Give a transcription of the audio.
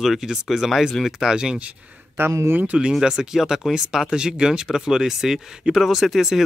Orquídeas, coisa mais linda que tá, gente. Tá muito linda essa aqui, ó, tá com espata gigante para florescer. E para você ter esse